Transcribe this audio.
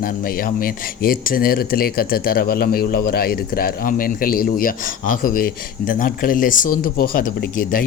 நன்மை. ஆமேன். ஏற்ற நேரத்திலே கர்த்தர் தர வல்லமை உள்ளவராயிருக்கிறார். ஆமேன். ஹல்லேலூயா. ஆகவே இந்த நாட்களிலே சோர்ந்து போகாதபடிக்கு.